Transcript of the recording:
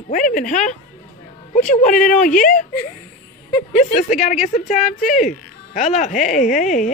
Wait a minute, huh? What you wanted it on you? Your sister gotta get some time too. Hello, hey, hey,